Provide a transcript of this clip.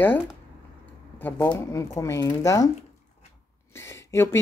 Tá bom? Encomenda. Eu